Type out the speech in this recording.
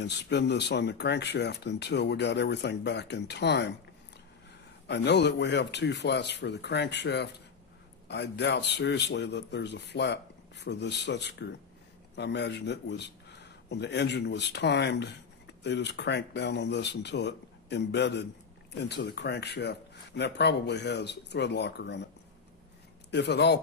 And spin this on the crankshaft until we got everything back in time. I know that we have two flats for the crankshaft. I doubt seriously that there's a flat for this set screw. I imagine it was, when the engine was timed, they just cranked down on this until it embedded into the crankshaft, and that probably has threadlocker on it. If at all